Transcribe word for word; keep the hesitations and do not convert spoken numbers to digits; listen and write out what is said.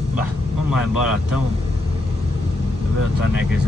Bah, vamos mais embora então. Eu ver o Taneco.